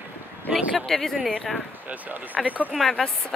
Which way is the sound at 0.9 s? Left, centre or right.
Centre.